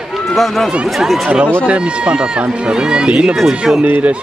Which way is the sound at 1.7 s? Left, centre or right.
Right.